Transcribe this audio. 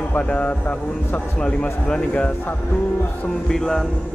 Pada tahun 1959 hingga 19.